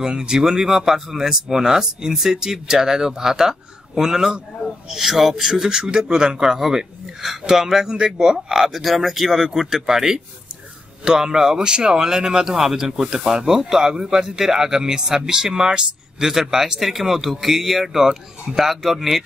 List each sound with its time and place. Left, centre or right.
0.0 s speech: right
0.5 s speech: centre
6.7 s speech: centre
8.7 s speech: centre